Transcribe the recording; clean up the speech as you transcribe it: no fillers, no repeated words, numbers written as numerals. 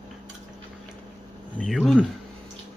Yun.